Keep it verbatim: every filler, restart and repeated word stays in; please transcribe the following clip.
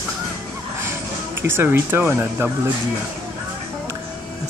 Quesarito and a doble guia.